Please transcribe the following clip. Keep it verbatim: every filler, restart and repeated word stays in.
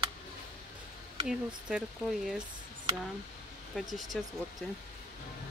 I lusterko jest za dwadzieścia złotych.